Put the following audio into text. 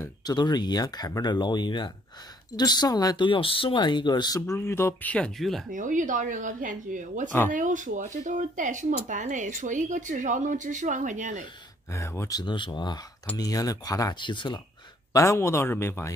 这都是一眼开门的老姻缘，你这上来都要10万一个，是不是遇到骗局了？没有遇到任何骗局，我前男友说这都是带什么班的，说一个至少能值10万块钱嘞。哎，我只能说啊，他明显的夸大其词了。班我倒是没发现。